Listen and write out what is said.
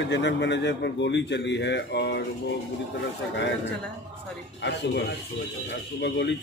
General manager पर गोली चली है और वो बुरी तरह से घायल है। सॉरी, आज सुबह गोली।